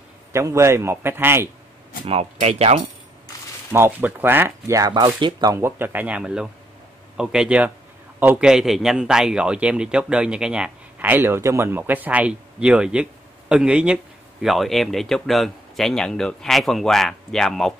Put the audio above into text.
Chống V 1m2, một cây chống, một bịch khóa và bao ship toàn quốc cho cả nhà mình luôn. Ok chưa? Ok thì nhanh tay gọi cho em đi chốt đơn nha cả nhà. Hãy lựa cho mình một cái size vừa dứt, ưng ý nhất, gọi em để chốt đơn sẽ nhận được hai phần quà và một.